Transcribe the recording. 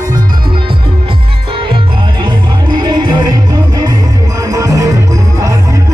(no speech)